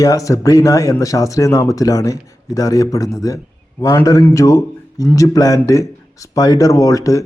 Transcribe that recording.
Zebrina എന്ന ശാസ്ത്രീയ നാമത്തിലാണ് ഇതറിയപ്പെടുന്നത്. Wandering Jew, inch plant, spider wort.